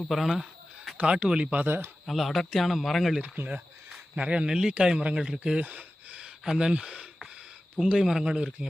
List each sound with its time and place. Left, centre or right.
0.0 s a man's voice: centre
0.9 s a man's voice: right
1.6 s speech: right
2.0 s a man's voice: centre
3.3 s a man's voice: right; by 5.5 s centre
5.5 s a sound: right
6.4 s speech: centre
6.7 s speech: centre